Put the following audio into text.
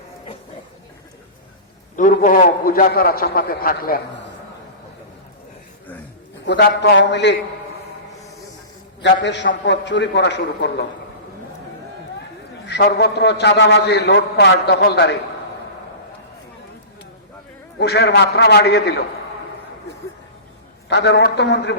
দুর্বহ পূজা তারা চাপাতে থাকলেন। ক্ষুধার্ত আওয়ামী লীগ জাতির সম্পদ চুরি করা শুরু করল। সর্বত্র চাঁদাবাজি, লুটপাট, দখলদারি, ঘুষের মাত্রা বাড়িয়ে দিল। তাদের অর্থমন্ত্রী।